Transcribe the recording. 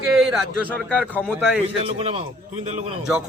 এই রাজ্য সরকার ক্ষমতায় এসেছে, যখন।